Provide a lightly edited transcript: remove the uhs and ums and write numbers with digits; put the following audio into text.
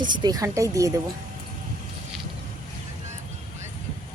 তো এখানটাই দিয়ে দেবো।